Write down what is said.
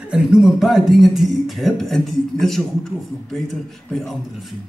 En ik noem een paar dingen die ik heb en die ik net zo goed of nog beter bij anderen vind.